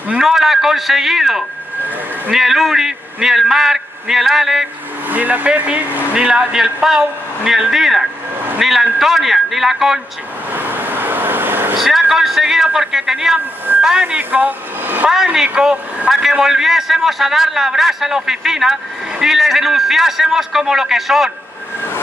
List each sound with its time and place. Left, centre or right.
0.2 s a man's voice: centre
5.0 s speech: right
6.1 s a man's voice: centre
10.5 s vehicle: right
11.8 s a man's voice: centre
14.3 s speech: right
15.0 s a man's voice: centre
16.1 s a man's voice: centre